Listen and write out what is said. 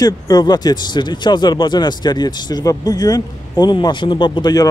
İki övlad yetişdirir, iki Azərbaycan əskəri yetişdirir və bu gün onun maşını burada.